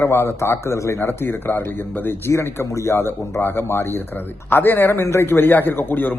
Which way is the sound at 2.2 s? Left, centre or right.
Left.